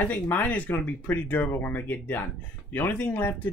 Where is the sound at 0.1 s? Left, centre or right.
Left.